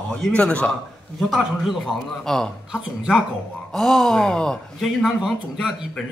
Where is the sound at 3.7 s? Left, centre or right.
Centre.